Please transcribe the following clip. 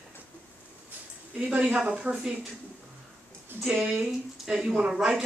Anybody have a perfect day that you want to write